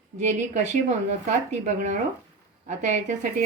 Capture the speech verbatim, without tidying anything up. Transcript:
Jelly कशी बनवतात ती बघणार आहोत. आता याच्यासाठी.